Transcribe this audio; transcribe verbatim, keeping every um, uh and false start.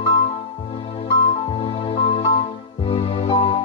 (no speech)